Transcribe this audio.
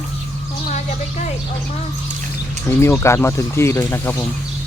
น้องมาอย่าไปใกล้ออกมา นี่มีโอกาสมาถึงที่เลยนะครับผม